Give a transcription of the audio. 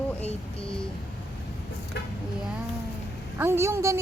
280. Ayan. Ang yung ganito.